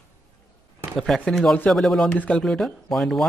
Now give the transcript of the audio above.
The fraction is also available on this calculator, 0.1.